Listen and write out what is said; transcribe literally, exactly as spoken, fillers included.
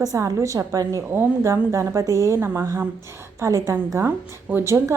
సార్లు చెప్పండి. ఓం గం గణపతయే నమః. ఫలితంగా ఉద్యోగ.